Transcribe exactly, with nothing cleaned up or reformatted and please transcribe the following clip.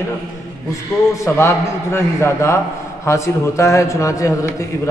ना, उसको सवाब भी उतना ही ज़्यादा हासिल होता है। चुनांचे हज़रत।